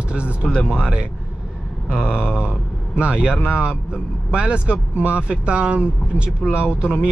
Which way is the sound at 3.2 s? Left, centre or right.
Left.